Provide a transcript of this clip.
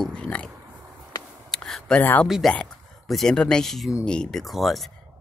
Tonight. But I'll be back with information you need because